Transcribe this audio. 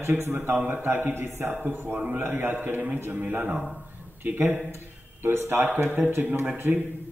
Tricks बताऊंगा ताकि जिससे आपको फॉर्मूला याद करने में झमेला ना हो। ठीक है, तो स्टार्ट करते हैं ट्रिग्नोमेट्री।